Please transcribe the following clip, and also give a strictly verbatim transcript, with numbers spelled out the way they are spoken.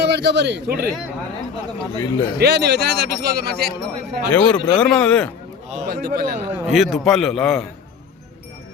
చూడ్రి. వీళ్ళే. ఏ నువ్వు ఏదైనా తప్పించుకోవచ్చు మంచి. ఏ ఊరు బ్రదర్ మనది? ఈ దుప్పాలో.